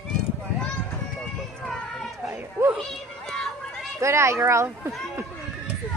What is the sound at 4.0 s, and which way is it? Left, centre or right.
Speech, right.